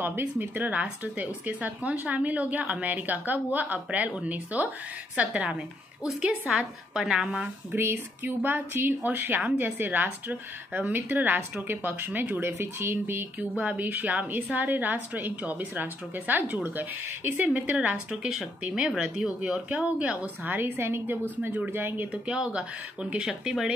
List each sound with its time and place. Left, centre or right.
0.0 s speech: right; by 5.6 s centre
6.9 s speech: centre
7.7 s speech: right
17.5 s speech: centre
20.5 s speech: right
22.1 s speech: centre